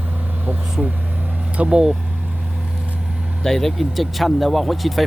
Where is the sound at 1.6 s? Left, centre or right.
Centre.